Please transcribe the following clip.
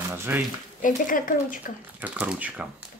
Ножей. Это как ручка. Как ручка.